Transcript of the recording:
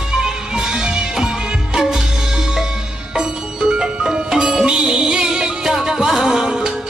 မိယိတပၢင်